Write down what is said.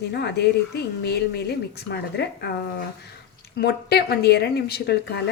ಅದೇ ರೀತಿ ಹಿಂಗೆ ಮೇಲ್ಮೇಲೆ ಮಿಕ್ಸ್ ಮಾಡಿದ್ರೆ ಮೊಟ್ಟೆ ಒಂದು 2 ನಿಮಿಷಗಳ ಕಾಲ.